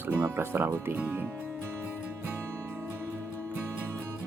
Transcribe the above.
15 terlalu tinggi.